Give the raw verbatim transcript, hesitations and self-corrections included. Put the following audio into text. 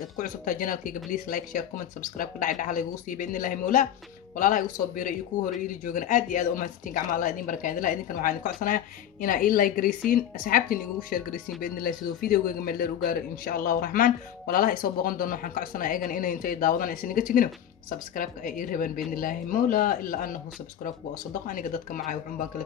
Ku cusubtahay channelkayga, please like, share, comment, subscribe. Ku dhacay dhaxal igugu sii biidni Illaahi mawlaa. Walaalaha igu soo biiray iyo kuwa hore iila joogan, aad iyo aad u mahadsantiin. Gacmaha Allah idin barakaa idin. Idinkan waxaan idin codsanayaa inaa ii like garaysiin, asxaabtiin igugu share garaysiin biidni Illahi, sidoo videogayga meel dheer u gaaro, insha Allahu raxmaan. Walaalaha isoo booqan doona waxaan ka codsanayaa ayagana inay intay daawadaan aysan iga tegin, subscribe-ka ay ii rabaan biidni Illaahi mawlaa, ilaa anahu subscribe waa sadaqo. Aniga dadka macay waxun baan kala.